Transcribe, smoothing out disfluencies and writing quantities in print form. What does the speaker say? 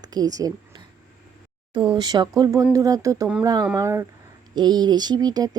খেয়েছেন। তো সকল বন্ধুরা, তো তোমরা আমার এই রেসিপিটাতে।